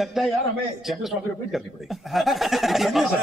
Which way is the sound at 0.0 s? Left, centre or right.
Centre.